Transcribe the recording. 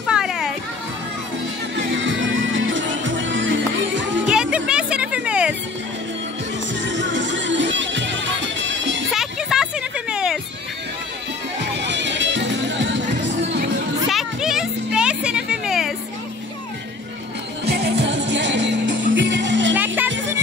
Mübarək. 7B sinifimiz. 8A sinifimiz. 8B sinifimiz. Məktəbimizin.